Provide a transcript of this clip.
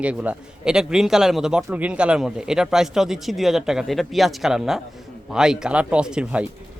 এগুলা। এটা গ্রিন কালারের মধ্যে, বটল গ্রিন কালারের মধ্যে। এটার প্রাইসটাও দিচ্ছি 2000 টাকাতে। এটা পিঁয়াজ কালার না ভাই, কালারটা অস্থির ভাই।